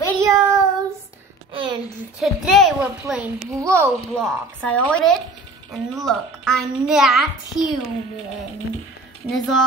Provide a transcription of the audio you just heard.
Videos, and today we're playing Roblox. I always did, and look, I'm that human. And there's